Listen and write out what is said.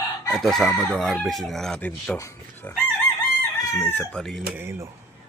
Ito, Sabado, harvestin na natin to. Tapos may isa pa rin, ayun oh.